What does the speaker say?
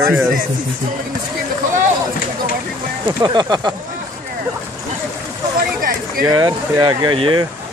There is. We're gonna scream the Coca-Cola's gonna go everywhere. How are you guys? Good? Good. Yeah, good. You?